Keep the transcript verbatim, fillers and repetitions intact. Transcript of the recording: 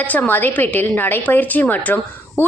லட்சம் மதிப்பீட்டில் நடைபயிற்சி மற்றும்.